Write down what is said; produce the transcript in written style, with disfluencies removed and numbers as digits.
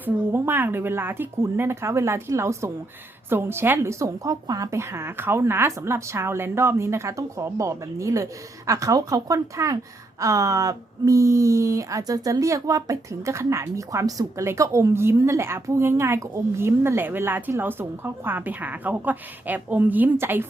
ฟูมากๆเลยเวลาที่คุณเนี่ยนะคะ เวลาที่เราส่งแชทหรือส่งข้อความไปหาเขานะสำหรับชาวแรนดอมนี้นะคะ ต้องขอบอกแบบนี้เลยอ่ะเขาค่อนข้าง มีอาจจะเรียกว่าไปถึงกับขนาดมีความสุขอะไรก็อมยิ้มนั่นแหละอ่ะพูดง่ายๆก็อมยิ้มนั่นแหละเวลาที่เราส่งข้อความไปหาเขาเขาก็แอบอมยิ้มใจ